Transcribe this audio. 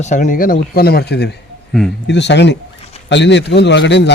ಸಗಣಿಗ ನಾವು ಉತ್ಪನ್ನ ಮಾಡ್ತಿದ್ದೀವಿ. ಇದು ಸಗಣಿ ಅಲ್ಲಿಂದ ಎತ್ಕೊಂಡು ಒಳಗಡೆ.